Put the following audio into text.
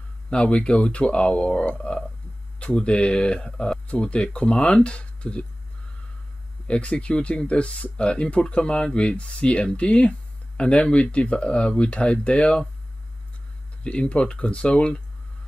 Now we go to our to the command, to the executing this input command with cmd, and then we type there the input console.